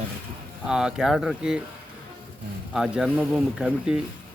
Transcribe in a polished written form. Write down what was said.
ఆ క్యాడర్కి, ఆ జన్మభూమి కమిటీ.